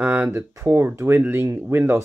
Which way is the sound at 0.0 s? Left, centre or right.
Right.